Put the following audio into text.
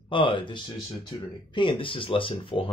Hi, this is Tutor Nick P, and this is lesson